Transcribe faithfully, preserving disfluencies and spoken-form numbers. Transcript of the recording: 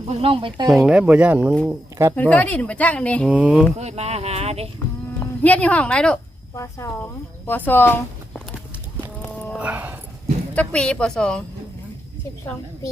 เบิ่งน้องใบเตย แม่งได้บ่ย่านมันกัด มัน บ่ เคยดินบ่จักอันนี้ อืม เคยมาหาเด้ เฮียนอยู่ห้องไหนลูก ปสอง ปสองจักปีปสอง สิบสองปี